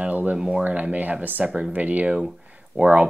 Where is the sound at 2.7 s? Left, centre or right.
Centre.